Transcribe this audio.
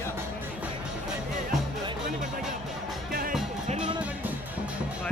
नहीं पड़ता क्या आपको? क्या है इसको?